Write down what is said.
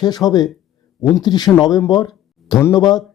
শেষ হবে 29শে নভেম্বর। ধন্যবাদ।